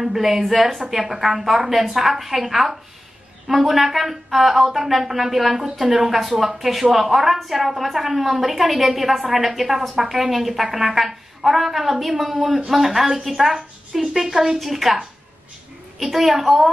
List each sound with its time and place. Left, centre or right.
0.0 s a woman's voice: centre
16.0 s speech: centre